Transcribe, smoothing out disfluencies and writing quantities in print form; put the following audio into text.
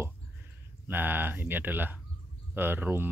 Nah, ini adalah rumah.